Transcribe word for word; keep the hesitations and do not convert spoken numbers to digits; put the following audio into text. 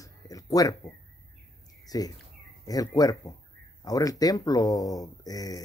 El cuerpo. Sí, es el cuerpo. Ahora el templo eh,